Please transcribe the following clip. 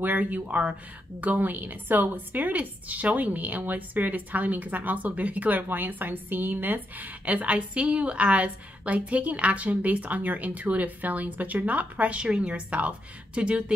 Where you are going. So what Spirit is showing me and what Spirit is telling me, because I'm also very clairvoyant, so I'm seeing this, is I see you as like taking action based on your intuitive feelings, but you're not pressuring yourself to do things.